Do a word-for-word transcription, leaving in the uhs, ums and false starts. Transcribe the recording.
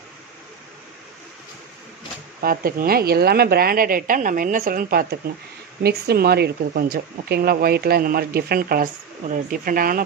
பார்த்துக்குங்க. எல்லாமே branded item. நம்ம என்ன சொல்கிறோன்னு பார்த்துக்குங்க. மிக்ஸ்டு மாதிரி இருக்குது கொஞ்சம், ஓகேங்களா? ஒயிட்டில் இந்த மாதிரி டிஃப்ரெண்ட் கலர்ஸ், ஒரு டிஃப்ரெண்ட்டான.